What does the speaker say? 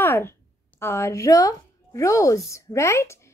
R, R, rose, right?